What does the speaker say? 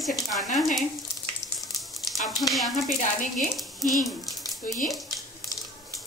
चटकाना है। अब हम यहाँ पे डालेंगे हींग। तो ये।